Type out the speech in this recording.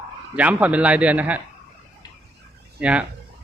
ย้ำผ่อนเป็นรายเดือนนะฮะ เนี่ยฮะ